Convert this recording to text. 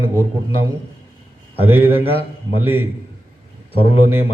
కోరుకుంటున్నాము. అదేవిధంగా మళ్ళీ త్వరలోనే.